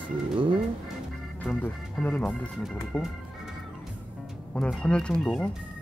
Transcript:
여러분들 헌혈을 마무리했습니다. 그리고 오늘 헌혈증도.